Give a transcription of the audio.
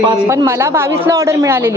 पण मला 22ला ऑर्डर मिळालेली.